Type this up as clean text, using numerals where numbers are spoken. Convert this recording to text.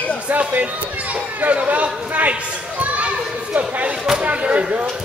She's helping. Go, Noelle. Nice. Let's go, Kylie. Go around her.